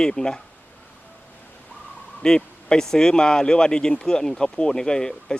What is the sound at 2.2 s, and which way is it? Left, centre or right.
Speech, centre.